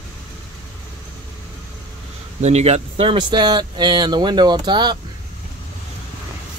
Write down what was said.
Then you got the thermostat and the window up top.